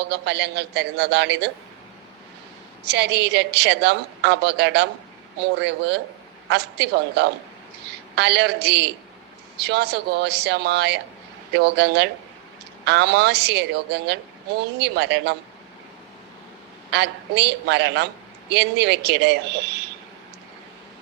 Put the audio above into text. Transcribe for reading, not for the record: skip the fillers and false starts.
രോഗഫലങ്ങൾ തരുന്നതാണിത്. ശരീരക്ഷതം, അപകടം, മുറിവ്, അസ്ഥിഭംഗം, അലർജി, ശ്വാസകോശമായ രോഗങ്ങൾ, ആമാശയ രോഗങ്ങൾ, മുങ്ങി മരണം, അഗ്നി മരണം എന്നിവയ്ക്കിടയാകും.